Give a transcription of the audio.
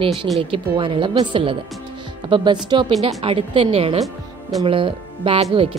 ഡെസ്റ്റിനേഷനിലേക്ക് പോകാനുള്ള ബസ്സുള്ളത്. അപ്പോൾ ബസ് സ്റ്റോപ്പിന്റെ അടുത്ത് തന്നെയാണ് നമ്മൾ ബാഗ് വയ്ക്കുന്നത്.